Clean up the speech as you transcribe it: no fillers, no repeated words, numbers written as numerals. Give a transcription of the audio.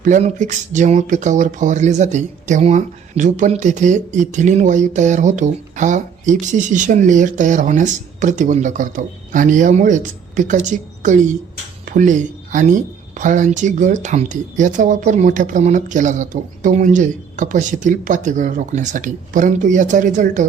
Planofix जेव्हा पिकावर फवारले जाते तेव्हा जो पण तेथे इथिलीन वायू तयार होतो, हा इब्सिसिशन लेअर तयार होण्यास प्रतिबंध करतो आणि यामुळेच पिकाची कळी, फुले आणि फळांची गळ थांबते. याचा वापर मोठ्या प्रमाणात केला जातो तो म्हणजे कपाशीतील पातेगळ रोखण्यासाठी, परंतु याचा रिझल्ट.